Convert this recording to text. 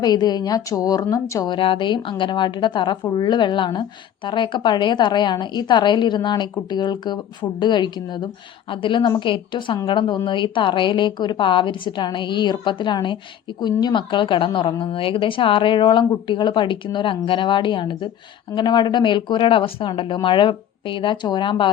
പെയ്ത് കഴിഞ്ഞാൽ ചോർന്നും ചോരാതെയും അംഗനവാടിയുടെ തറ ഫുള്ള് വെള്ളമാണ്. തറയൊക്കെ പഴയ തറയാണ്. ഈ തറയിലിരുന്നാണ് ഈ കുട്ടികൾക്ക് ഫുഡ് കഴിക്കുന്നതും. അതിൽ നമുക്ക് ഏറ്റവും സങ്കടം തോന്നുന്നത് ഈ തറയിലേക്ക് ഒരു പാ വിരിച്ചിട്ടാണ്, ഈ ഈർപ്പത്തിലാണ് ഈ കുഞ്ഞു മക്കൾ കിടന്നുറങ്ങുന്നത്. ഏകദേശം 6-7ഓളം കുട്ടികൾ പഠിക്കുന്ന ഒരു അംഗനവാടിയാണിത്. അംഗനവാടിയുടെ മേൽക്കൂരയുടെ അവസ്ഥ കണ്ടല്ലോ, മഴ പെയ്താൽ ചോരാൻ.